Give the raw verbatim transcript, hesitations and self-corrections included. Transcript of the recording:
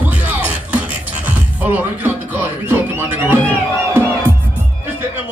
Hold on, let me get out the car. Let me talk to my nigga right here. It's the M.